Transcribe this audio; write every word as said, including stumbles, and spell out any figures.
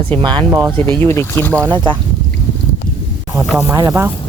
สิหมานบ่สิได้อยู่ได้กินบ่เนาะจ้ะหอดเป้าหมายแล้วเบ้า